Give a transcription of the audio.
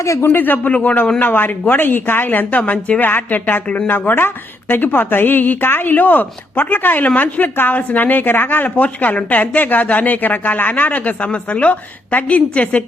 అలాగే గుండె జబ్బులు కూడా ఉన్న వారికి కూడా ఈ కాయలు ఎంతో మంచివి. హార్ట్ అటాక్లు ఉన్నా కూడా తగ్గిపోతాయి. ఈ కాయలు పొట్లకాయలు మనుషులకు కావాల్సిన అనేక రకాల పోషకాలు ఉంటాయి. అంతేకాదు అనేక రకాల అనారోగ్య సమస్యలు తగ్గించే శక్తి.